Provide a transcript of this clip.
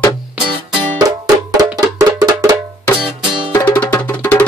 (no speech)